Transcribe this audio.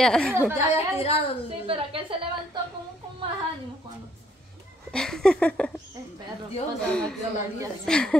Ya había tirado. Sí, pero aquel se levantó con más ánimo cuando. El perro Dios la vida.